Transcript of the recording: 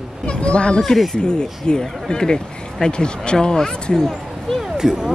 Wow, look at his head. Yeah, look at it. Like his jaws too. Good.